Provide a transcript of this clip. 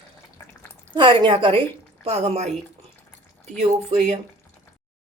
നാരങ്ങാക്കറി പാകമായി. തീ ഓഫ് ചെയ്യാം.